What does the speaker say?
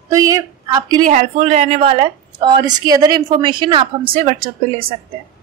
तो ये आपके लिए हेल्पफुल रहने वाला है और इसकी अदर इन्फॉर्मेशन आप हमसे व्हाट्सएप पे ले सकते हैं।